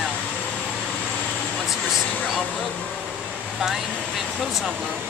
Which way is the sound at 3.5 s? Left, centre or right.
Centre.